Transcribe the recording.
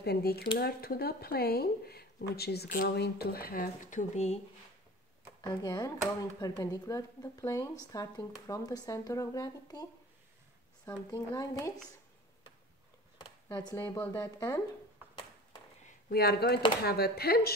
Perpendicular to the plane, which is going to have to be, again, going perpendicular to the plane, starting from the center of gravity, something like this. Let's label that N. We are going to have a tension.